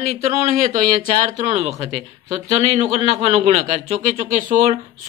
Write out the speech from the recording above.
ત્રણ છે તો અહીંયા ચાર ત્રણ વખતે, તો ત્રણેયનો કરી નાખવાનો ગુણાકાર. ચોકે ચોકે 16.